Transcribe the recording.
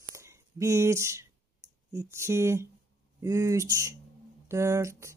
1 2 3 4.